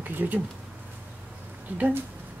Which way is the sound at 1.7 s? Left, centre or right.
Right.